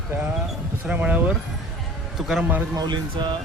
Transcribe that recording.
त्या दुसऱ्या माळ्यावर तुकाराम महाराज माऊलींचा.